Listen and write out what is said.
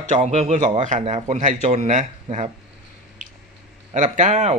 จองเพิ่มขึ้น200คันนะครับ คนไทยจนนะครับ อันดับ 9